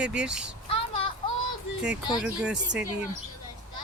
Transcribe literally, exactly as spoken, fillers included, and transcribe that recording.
Bir Ama oldu. dekoru göstereyim.